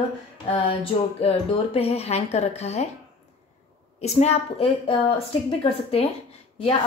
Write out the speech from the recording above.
जो डोर पे है हैंग कर रखा है। इसमें आप स्टिक भी कर सकते हैं या।